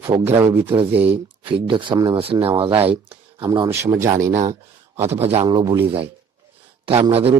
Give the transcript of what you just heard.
প্রোগ্রামের ভিতরে যে ফিডব্যাক সামনে মাসে নেওয়া যায়, আমরা অনেক সময় জানি না অথবা জানলেও ভুলে যাই। তা আপনাদের।